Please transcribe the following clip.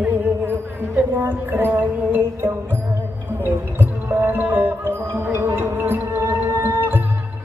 รักใครเจ้าไม่ มันคง